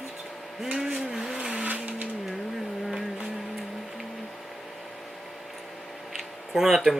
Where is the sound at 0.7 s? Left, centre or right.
Centre.